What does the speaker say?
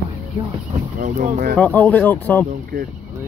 Well done, mate. Hold it up, Tom. Well done, kid.